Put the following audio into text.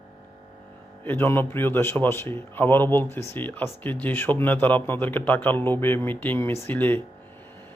এজন্য প্রিয় দেশবাসী, আবারও বলতেছি, আজকে যেসব নেতারা আপনাদেরকে টাকার লোভে মিটিং মিছিলে।